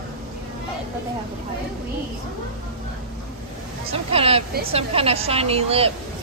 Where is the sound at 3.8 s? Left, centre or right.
Centre.